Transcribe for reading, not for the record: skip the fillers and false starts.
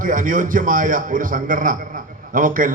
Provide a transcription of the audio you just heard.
അനുയോജ്യമായ ഒരു സംഘടന നമുക്ക്.